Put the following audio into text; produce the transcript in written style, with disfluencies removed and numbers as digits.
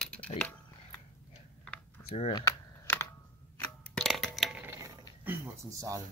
Like, it's a What's inside of